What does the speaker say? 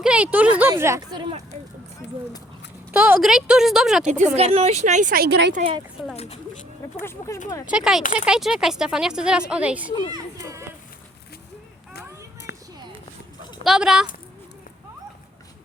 Great, to już jest dobrze. Który ma. To great to już jest dobrze na tym Ty Pokemonie. zgarnąłeś Nice'a i Greata, ja Excellenta. No pokaż, pokaż, pokaż. Czekaj, czekaj, czekaj, Stefan, ja chcę teraz odejść. Dobra.